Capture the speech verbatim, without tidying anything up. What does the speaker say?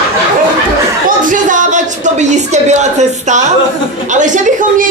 Podřezávač, to by jistě byla cesta, ale že bychom jej